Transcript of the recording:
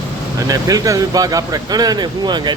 અને ફિલ્ટર વિભાગ આપણે કણાને હુવાંગ.